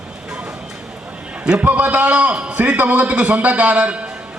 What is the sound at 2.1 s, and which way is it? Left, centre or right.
A man's voice, right.